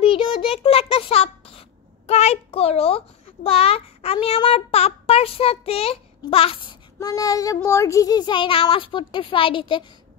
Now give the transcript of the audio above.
Video দেখলে একটা subscribe করো। বা আমি আমার পাপ্পার সাথে বাস মানে যে মসজিদে যাই নামাজ পড়তে ফ্রাইডেতে।